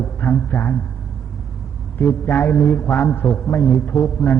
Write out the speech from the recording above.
ทางใจ จิตใจมีความสุขไม่มีทุกข์นั่น